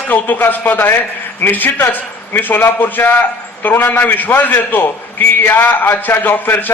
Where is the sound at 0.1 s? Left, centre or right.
Left.